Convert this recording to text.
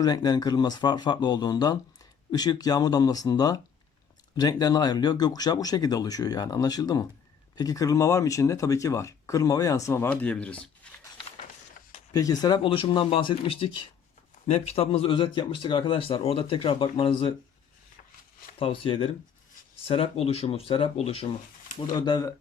Renklerin kırılması farklı farklı olduğundan ışık yağmur damlasında renklerine ayrılıyor. Gökkuşağı bu şekilde oluşuyor yani. Anlaşıldı mı? Peki kırılma var mı içinde? Tabii ki var. Kırılma ve yansıma var diyebiliriz. Peki serap oluşumundan bahsetmiştik. MEB kitabımızı özet yapmıştık arkadaşlar. Orada tekrar bakmanızı tavsiye ederim. Serap oluşumu, serap oluşumu. Burada ödev.